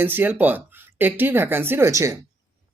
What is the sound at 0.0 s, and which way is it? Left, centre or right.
Speech, right.